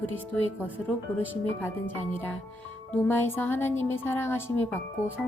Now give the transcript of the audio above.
그리스도의 것으로 부르심을 받은 자니라. 로마에서 하나님의 사랑하심을 받고.